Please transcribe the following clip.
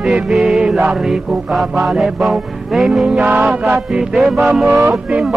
De Vila Rica, o cavalo é bom. Vem minha catita, vamos embora.